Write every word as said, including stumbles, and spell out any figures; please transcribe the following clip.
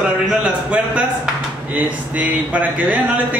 Por abrirnos las puertas. Este, para que vean, no le tengan